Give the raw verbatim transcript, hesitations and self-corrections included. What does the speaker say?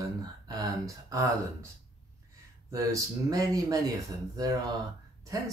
And Ireland. Those many, many of them. There are tens.